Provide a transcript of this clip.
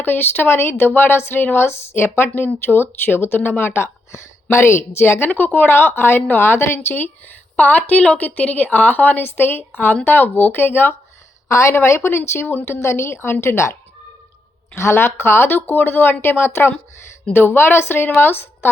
ఇష్టమని దువ్వాడ శ్రీనివాస్ ఎప్పటి నుంచో చెబుతున్నమాట. మరి జగన్కు కూడా ఆయన్ను ఆదరించి పార్టీలోకి తిరిగి ఆహ్వానిస్తే అంతా ఓకేగా ఆయన వైపు నుంచి ఉంటుందని అంటున్నారు. అలా కాదు కూడదు అంటే మాత్రం దువ్వాడ శ్రీనివాస్.